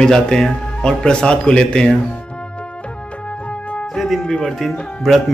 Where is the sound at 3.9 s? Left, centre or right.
Centre.